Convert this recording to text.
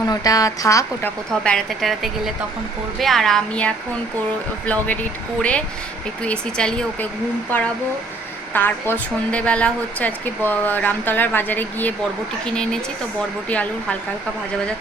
ওটা থাক, ওটা কোথাও বেড়াতে টেড়াতে গেলে তখন করবে। আর আমি এখন ব্লগ এডিট করে একটু এসি চালিয়ে ওকে ঘুম পাড়াবো। তারপর সন্ধেবেলা হচ্ছে আজকে রামতলার বাজারে গিয়ে বরবটি কিনে এনেছি, তো বরবটি আলুর হালকা হালকা ভাজা ভাজা।